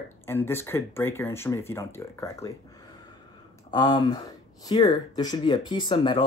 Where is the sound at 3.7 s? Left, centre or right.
Centre.